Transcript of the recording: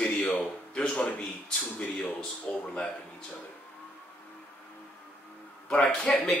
Video, there's going to be two videos overlapping each other. But I can't make